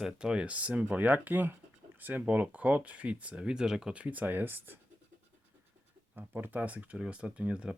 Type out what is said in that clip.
To jest symbol jaki? Symbol kotwicy. Widzę, że kotwica jest. A portasy, których ostatnio nie zdrapałem.